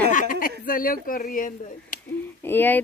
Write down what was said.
Salió corriendo. Y ahí.